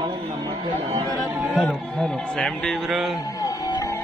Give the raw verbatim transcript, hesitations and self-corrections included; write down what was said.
Hello hello. Same to bro.